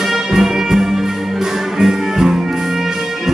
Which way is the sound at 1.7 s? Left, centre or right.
Centre.